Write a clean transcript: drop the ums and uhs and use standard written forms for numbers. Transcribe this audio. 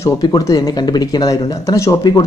ഷോപ്പിൽ കൊടുത്ത് തന്നെ കണ്ടുപിടിക്കേണ്ടതായിട്ടുണ്ട്. അത്തരം ഷോപ്പിൽ കൊടുത്ത്.